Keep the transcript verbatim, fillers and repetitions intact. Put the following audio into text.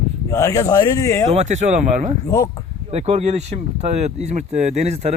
Ya herkes hayret ediyor ya. Domatesi olan var mı? Yok. Rekor gelişim ta- İzmir e, Denizli Tarım.